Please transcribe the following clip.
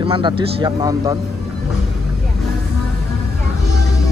Firman tadi siap nonton.